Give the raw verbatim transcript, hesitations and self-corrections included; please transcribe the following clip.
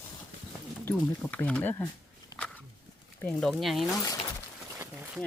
จุ่มให้กับแปลงเด้อค่ะ แปลงดอกใหญ่เนาะ ดอกใหญ่